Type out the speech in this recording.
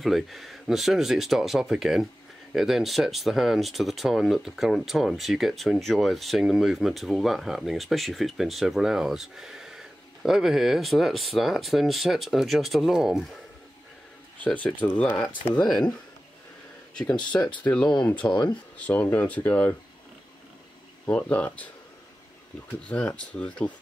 Lovely. And as soon as it starts up again, it then sets the hands to the time that the current time, so you get to enjoy seeing the movement of all that happening, especially if it's been several hours. Over here, so that's that. Then set and adjust alarm. Sets it to that. Then you can set the alarm time. So I'm going to go like that. Look at that, the little